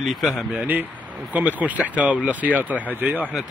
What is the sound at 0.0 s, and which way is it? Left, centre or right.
Speech, centre.